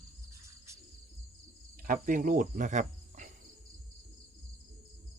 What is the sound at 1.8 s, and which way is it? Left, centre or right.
Cricket, right.